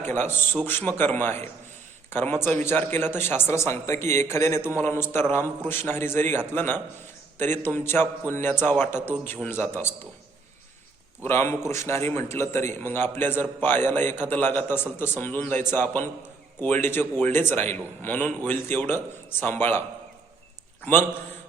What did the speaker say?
केला, सूक्ष्म कर्म आहे. कर्माचा विचार केला तर शास्त्र सांगतं की एखाद्याने तुम्हाला नुसता रामकृष्ण हरी जरी घातला ना, तरी तुमच्या पुण्याचा वाटा तो घेऊन जात असतो. रामकृष्ण हरी म्हटलं तरी मग आपल्या जर पायाला एखादं लागत असेल तर समजून जायचं आपण कोरडेचे कोरडेच राहिलो. म्हणून होईल तेवढं सांभाळा. मग.